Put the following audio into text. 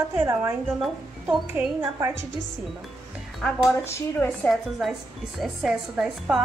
Lateral, ainda não toquei na parte de cima. Agora, tiro o excesso da espátula.